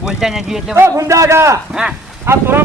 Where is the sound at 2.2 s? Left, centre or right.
Right.